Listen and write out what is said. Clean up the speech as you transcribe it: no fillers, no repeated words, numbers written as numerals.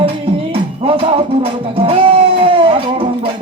ரோசா பூ.